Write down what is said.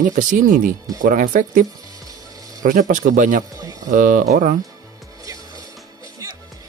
Ke sini nih, kurang efektif. Harusnya pas ke banyak orang.